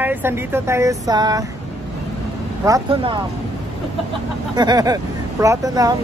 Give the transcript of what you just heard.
Guys, andito tayo sa Pratunam. Pratunam.